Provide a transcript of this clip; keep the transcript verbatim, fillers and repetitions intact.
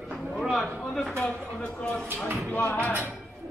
All right, on the spot, on the cross, do I have?